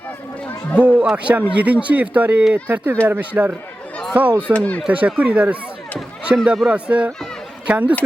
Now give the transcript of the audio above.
Bu akşam 7. iftarı tertip vermişler. Sağ olsun, teşekkür ederiz. Şimdi burası kendi.